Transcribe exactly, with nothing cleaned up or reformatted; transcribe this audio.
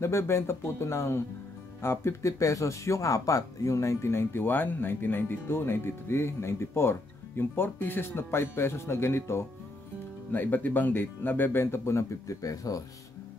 Nabebenta po ito ng uh, fifty pesos yung apat, yung nineteen ninety-one, nineteen ninety-two, ninety-three, ninety-four. Yung four pieces na five pesos na ganito, na iba't ibang date, nabebenta po ng fifty pesos.